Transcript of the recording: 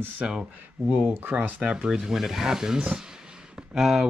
So we'll cross that bridge when it happens.